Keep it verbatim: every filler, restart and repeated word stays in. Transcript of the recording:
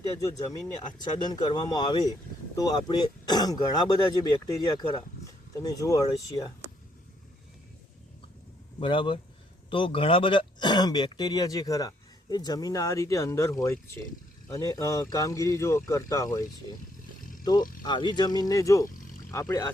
ત્યાં જો જમીનને આચ્છાદન કરવામાં આવે તો આપણે ઘણા બધા જે બેક્ટેરિયા ખરા, તમે જુઓ અળસિયા, બરાબર, તો ઘણા બધા બેક્ટેરિયા જે ખરા એ જમીનના આ રીતે અંદર હોય જ છે અને અ, કામગીરી જો કરતા હોય છે. તો આવી જમીનને જો આપણે.